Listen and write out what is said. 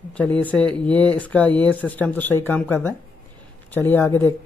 चलिए इसे ये इसका ये सिस्टम तो सही काम कर रहा है। चलिए आगे देखते।